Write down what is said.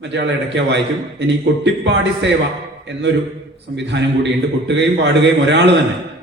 മറ്റേ ഇടയ്ക്ക വായിക്കും. ഇനി കൊട്ടിപ്പാടി സേവ എന്നൊരു സംവിധാനം കൂടിയുണ്ട്. കൊട്ടുകയും പാടുകയും ഒരാൾ തന്നെ.